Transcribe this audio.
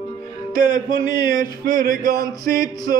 Telefonierst für die ganze Zeit.